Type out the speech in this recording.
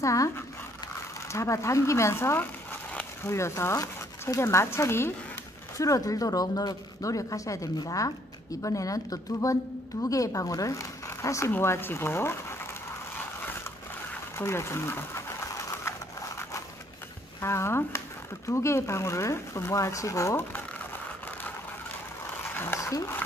항상 잡아당기면서 돌려서 최대한 마찰이 줄어들도록 노력하셔야 됩니다. 이번에는 또 두 개의 방울을 다시 모아지고 돌려줍니다. 다음 또 두 개의 방울을 또 모아지고 다시.